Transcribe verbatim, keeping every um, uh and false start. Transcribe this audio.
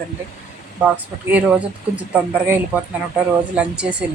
అండి. బాక్స్ పట్టుకు ఈ రోజు కొంచెం తొందరగా వెళ్ళిపోతున్నాను అనమాట. రోజు లంచ్ చేసి.